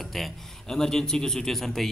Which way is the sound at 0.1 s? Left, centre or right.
Centre.